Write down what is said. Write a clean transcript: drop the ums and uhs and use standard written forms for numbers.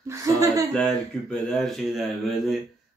Saatler, küpeler, şeyler böyle.